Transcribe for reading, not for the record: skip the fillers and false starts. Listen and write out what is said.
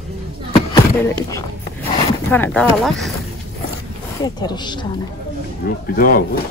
Şöyle üç tane daha alak. Yeter üç tane. Yok, bir daha al kız.